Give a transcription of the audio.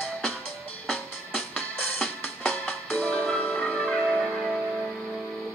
(no speech)